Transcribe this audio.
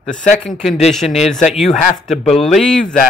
The second condition is that you have to believe that.